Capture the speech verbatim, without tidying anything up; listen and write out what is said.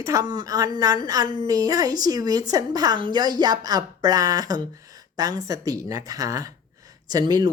ทำอันนั้นอันนี้ให้ชีวิตฉันพังย่อยยับอับปราง ตั้งสตินะคะ ฉันไม่รู้